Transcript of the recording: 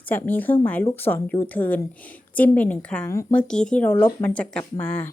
จะมีเครื่องหมายลูกศร U-turn จิ้มไปหนึ่งครั้ง เมื่อกี้ที่เราลบมันจะกลับมา